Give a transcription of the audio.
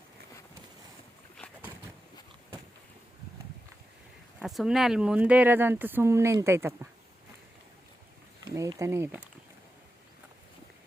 ಸುಮ್ಮನೆ ಅಲ್ಲಿ ಮುಂದೆ ಇರೋದಂತೂ ಸುಮ್ಮನೆ ನಿಂತೈತಪ್ಪ, ಮೇಯ್ತಾನೇ ಇದೆ.